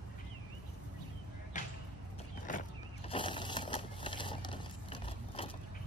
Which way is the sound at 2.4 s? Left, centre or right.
Centre.